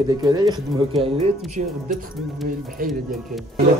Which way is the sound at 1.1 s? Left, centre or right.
Right.